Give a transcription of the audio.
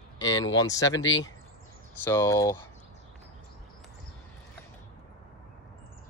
In 170. So.